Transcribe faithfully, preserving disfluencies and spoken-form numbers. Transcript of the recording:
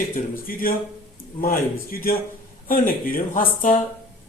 Enjektörümüz gidiyor. Mayimiz gidiyor. Örnek veriyorum, hasta.